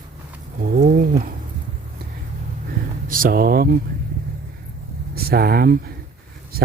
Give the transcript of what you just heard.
โอ้ สอง สาม